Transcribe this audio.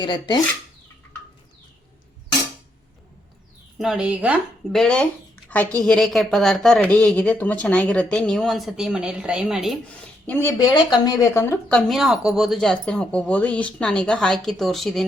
ಇರುತ್ತೆ. ನೋಡಿ, ಈಗ ಬೇಳೆ ಹಾಕಿ ಹೀರೆಕಾಯಿ ಪದಾರ್ಥ ರೆಡಿಯಾಗಿದೆ. ತುಂಬ ಚೆನ್ನಾಗಿರುತ್ತೆ. ನೀವು ಒಂದ್ಸತಿ ಮನೇಲಿ ಟ್ರೈ ಮಾಡಿ. ನಿಮಗೆ ಬೇಳೆ ಕಮ್ಮಿ ಬೇಕಂದ್ರೂ ಕಮ್ಮಿನೂ ಹಾಕೋಬೋದು, ಜಾಸ್ತಿನೂ ಹಾಕೋಬೋದು. ಇಷ್ಟು ನಾನೀಗ ಹಾಕಿ ತೋರಿಸಿದ್ದೀನಿ.